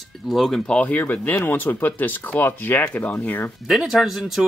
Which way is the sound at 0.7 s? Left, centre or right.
Centre.